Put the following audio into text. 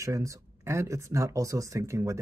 And it's not also syncing with